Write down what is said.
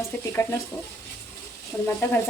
जास्त तिखट नसतो, म्हणून आता घरचा.